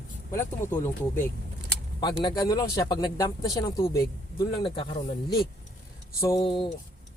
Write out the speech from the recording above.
Walang tumutulong tubig. Pag nag-ano lang siya, pag nag-dump na siya ng tubig, doon lang nagkakaroon ng leak. So,